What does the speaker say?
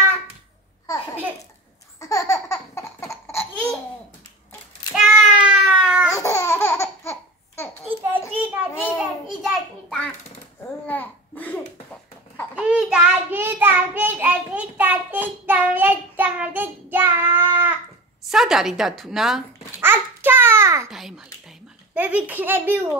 სად არის დათუნა? აქა! დაემალე, დაემალე. მე ვიქნები.